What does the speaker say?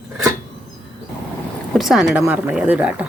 ഒരു സാധനം ഇടാൻ മറന്നുപോയി, അത് ഇടാം കേട്ടോ.